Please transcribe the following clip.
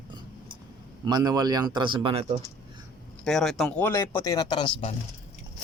Manual yung Transvan na to. Pero itong kulay puti na Transvan,